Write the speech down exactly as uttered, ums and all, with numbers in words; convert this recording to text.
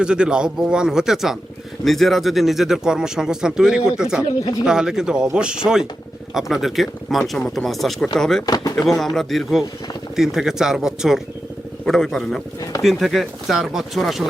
যদি লাভবান হতে চান, নিজেরা যদি নিজেদের কর্মসংস্থান তৈরি করতে চান, তাহলে কিন্তু অবশ্যই আপনাদেরকে মানসম্মত মাছ চাষ করতে হবে। এবং আমরা দীর্ঘ তিন থেকে চার বছর, ওটা ওই পারে না, তিন থেকে চার বছর আসলে।